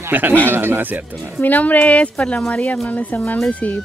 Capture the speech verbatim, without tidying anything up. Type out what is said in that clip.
No, no, no es cierto. No. Mi nombre es Perla María Hernández Hernández y